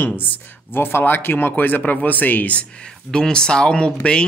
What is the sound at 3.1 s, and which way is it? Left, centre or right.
Speech, centre.